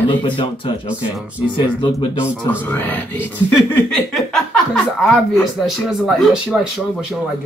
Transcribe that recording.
Look but don't touch. Okay. He says look but don't touch. Grab it. Because it's obvious that she doesn't like, that she likes showing, but she don't like.